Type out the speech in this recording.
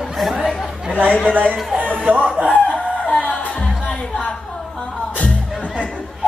เป็นไรเป็นไรคุณโจ๊ก ไม่ครับ